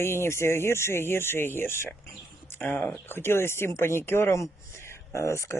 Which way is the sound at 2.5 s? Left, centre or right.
Left.